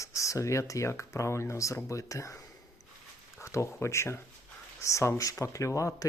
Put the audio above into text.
Совет, як правильно зробити. Хто хоче сам шпаклювати.